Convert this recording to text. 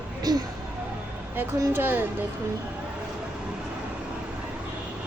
এখন চলে দেখুন।